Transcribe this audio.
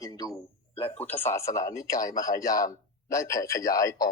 ฮินดู และพุทธศาสนานิกายมหายาน ได้แผ่ขยายออก